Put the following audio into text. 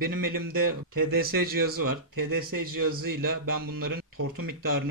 Benim elimde TDS cihazı var. TDS cihazıyla ben bunların tortu miktarını